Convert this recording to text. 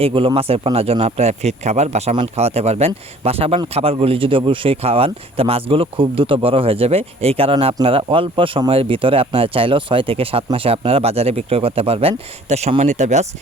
এগুলো মাছের পোনার জন্য আপনারা ফিড খাবার বাসামান খাওয়াতে পারবেন। বাসামান খাবারগুলি যদি অবশ্যই খাওয়ান তো মাছগুলো খুব দ্রুত বড় হয়ে যাবে। এই কারণে আপনারা অল্প সময়ের ভিতরে আপনারা চাইলেও 6 থেকে 7 মাসে আপনারা বাজারে বিক্রয় করতে পারবেন। তো সম্মানিত ব্যাস।